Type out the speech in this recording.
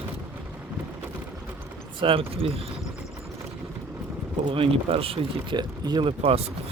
В церкві в 12:30 тільки їли Пасху.